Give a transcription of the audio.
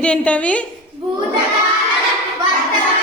ఏంటవి?